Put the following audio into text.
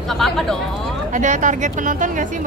Nggak apa-apa dong. Ada target penonton nggak sih, Mbak?